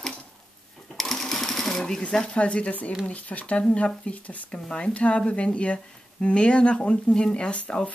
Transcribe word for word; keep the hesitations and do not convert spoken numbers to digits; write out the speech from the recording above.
Aber wie gesagt, falls ihr das eben nicht verstanden habt, wie ich das gemeint habe, wenn ihr mehr nach unten hin erst auf